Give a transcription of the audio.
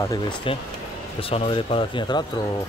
Queste che sono delle patatine, tra l'altro.